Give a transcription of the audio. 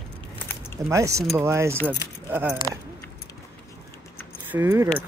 It might symbolize a food or